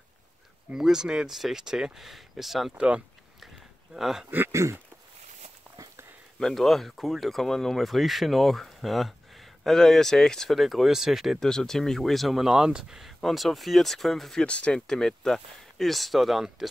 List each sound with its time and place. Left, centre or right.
0.7 s speech: centre
1.3 s speech: centre
1.6 s speech: centre
2.0 s speech: centre
3.9 s speech: centre
4.3 s a sound: right
6.4 s speech: centre
10.5 s speech: centre
11.3 s speech: centre
12.4 s speech: centre
13.0 s speech: centre
14.4 s speech: left
14.9 s speech: centre